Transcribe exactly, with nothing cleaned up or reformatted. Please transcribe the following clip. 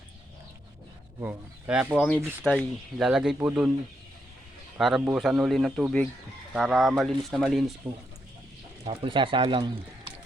Oh, kaya po kami bistay, ilalagay po dun para buhusan uli ng tubig para malinis na malinis po. Tapos sasalang.